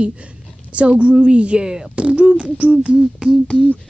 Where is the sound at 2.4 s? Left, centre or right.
Right.